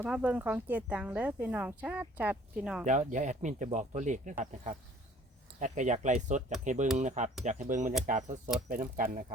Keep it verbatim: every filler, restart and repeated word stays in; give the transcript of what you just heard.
มาเบิ่งของเจตังเด้อพี่น้องชัดชัดๆพี่น้อง เดี๋ยวเดี๋ยวแอดมินจะบอกตัวเลขนะครับนะครับ แอดก็อยากไลฟ์สดอยากให้เบิ้งนะครับ อยากให้เบิ้งบรรยากาศสดๆไปน้ำกันนะครับ